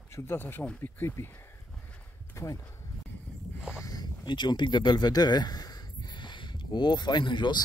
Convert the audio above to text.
Ciudat așa, un pic creepy. Fain. Aici e un pic de belvedere. O, fain în jos.